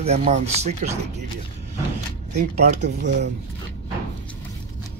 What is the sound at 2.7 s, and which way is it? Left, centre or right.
Speech, right.